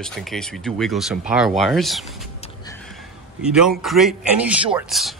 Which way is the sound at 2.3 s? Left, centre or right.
Centre.